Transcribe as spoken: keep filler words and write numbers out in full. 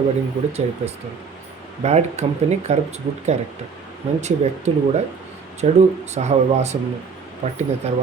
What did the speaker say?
కూడా చెడిపేస్తారు. Bad company corrupts good character. మంచి వ్యక్తులు కూడా చెడు సహవాసం పట్టిన తర్వాత.